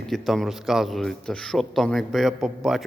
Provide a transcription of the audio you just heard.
Які там розказують, та що там, якби я побачив.